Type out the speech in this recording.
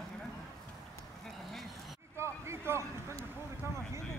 Listo, listo. El juego que estamos haciendo.